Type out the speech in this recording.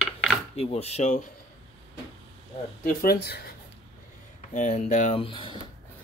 It will show a difference. And.